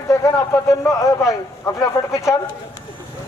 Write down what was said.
দেখেন আপনার জন্য। ভাই, আপনি আপনার পিছান।